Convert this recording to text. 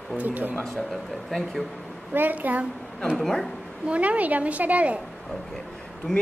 वही हम आशा करते हैं। Thank you. Welcome. নাম তোমাৰ? মোৰ নাম ৰিদমিশা দলে। অ'কে, তুমি।